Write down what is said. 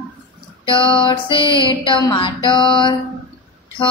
ट से टमाटर। ठ।